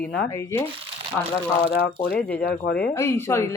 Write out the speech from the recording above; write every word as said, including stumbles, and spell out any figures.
Dinner. এই যে আমরা খাওয়া দাওয়া করে যে যার ঘরে। এই সরি।